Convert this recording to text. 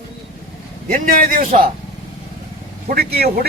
ನಿನ್ನೆ ದಿವಸ ಹುಡುಕಿ ಹುಡುಕಿ.